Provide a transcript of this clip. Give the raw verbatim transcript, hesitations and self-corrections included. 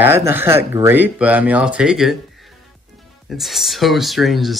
Not great, but I mean, I'll take it. It's so strange to